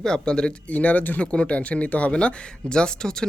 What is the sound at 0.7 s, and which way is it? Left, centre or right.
Speech, left.